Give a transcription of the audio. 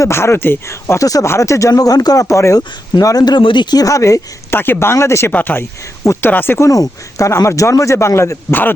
ভারতে, অথচ ভারতে জন্মগ্রহণ করার পরেও নরেন্দ্র মোদী কীভাবে তাকে বাংলাদেশে পাঠায়? উত্তর আছে কোনো? কারণ আমার জন্ম যে ভারত।